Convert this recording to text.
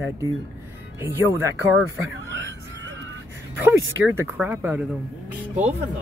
That dude. Hey, yo, that car in front of us probably scared the crap out of them. Both of them.